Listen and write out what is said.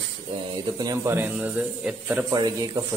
ഇതിപ്പോൾ ഞാൻ പറയുന്നത് എത്ര പഴകിയ കഫ